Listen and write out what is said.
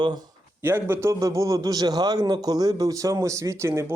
Як би то би було дуже гарно, коли би в цьому світі не було.